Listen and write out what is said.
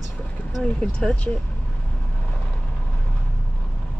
Oh, you can touch it.